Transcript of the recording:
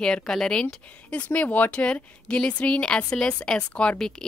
Hair colourant. इसमें water, glycerine, SLS, ascorbic